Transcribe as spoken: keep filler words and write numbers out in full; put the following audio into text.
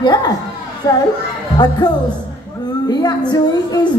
Yeah, so, of course, he had to eat his